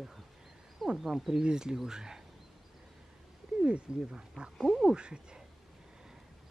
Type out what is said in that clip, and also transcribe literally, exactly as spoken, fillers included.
Вон вам привезли уже. Привезли вам покушать.